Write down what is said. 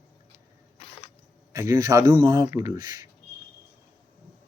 একজন সাধু মহাপুরুষ।